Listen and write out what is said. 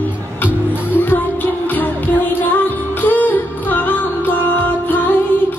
รัดเข็มขัดด้วยนะเพื่อความปลอดภัย